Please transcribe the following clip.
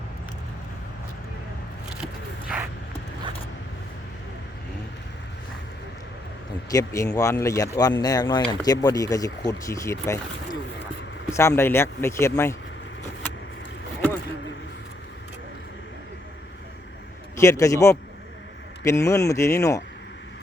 ต้องเก็บเองเพราะอันละเอียดอ่อนแน่น้อยกันเก็บบ่ดีก็สิขูดขีดๆไป ซ้ำได้แหลกได้เคสไหม เคสก็สิบ่เป็นหมื่นมื้อทีนี้เนาะ